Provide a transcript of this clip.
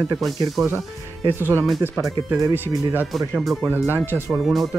Cualquier cosa. Esto solamente es para que te dé visibilidad, por ejemplo, con las lanchas o alguna otra.